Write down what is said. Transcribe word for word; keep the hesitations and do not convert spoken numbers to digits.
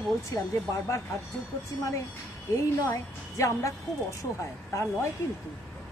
বলছিলাম যে বারবার হাত জোড় করছি মানে এই নয় যে আমরা খুব অসহায়, তা নয় কিন্তু।